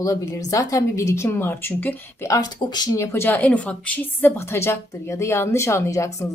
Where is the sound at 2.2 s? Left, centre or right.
Left.